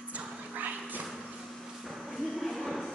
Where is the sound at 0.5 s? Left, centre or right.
Right.